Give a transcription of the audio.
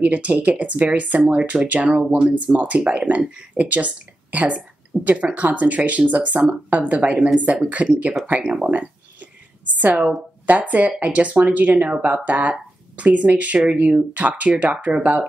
You to take it. It's very similar to a general woman's multivitamin. It just has different concentrations of some of the vitamins that we couldn't give a pregnant woman. So that's it. I just wanted you to know about that. Please make sure you talk to your doctor about